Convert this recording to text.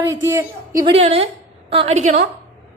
Wait ചെയ്യേ. ഇവിടെയാണ്. ആ, അടിക്കണോ?